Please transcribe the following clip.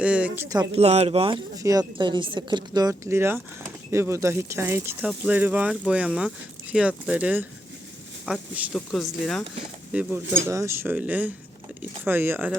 Kitaplar var. Fiyatları ise 44 lira. Ve burada hikaye kitapları var. Boyama fiyatları 69 lira. Ve burada da şöyle itfaiye araba.